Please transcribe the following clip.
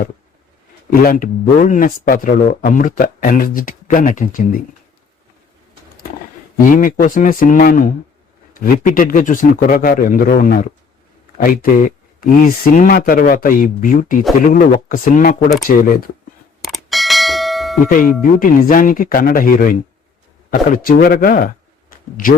ఇలాంటి బోల్డ్నెస్ పాత్రలో అమృత ఎనర్జెటిక్గా నటించింది. ఈమె కోసమే సినిమాను రిపీటెడ్గా చూసిన కుర్రకారు ఎందరో ఉన్నారు. అయితే ఈ సినిమా తర్వాత ఈ బ్యూటీ తెలుగులో ఒక్క సినిమా కూడా చేయలేదు. ఇక ఈ బ్యూటీ నిజానికి కన్నడ హీరోయిన్. అక్కడ చివరగా జో.